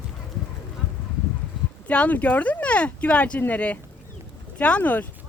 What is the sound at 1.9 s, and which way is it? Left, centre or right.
Speech, left.